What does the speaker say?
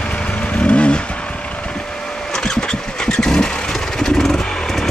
(no speech)